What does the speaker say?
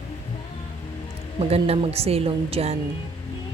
Maganda magsilong dyan.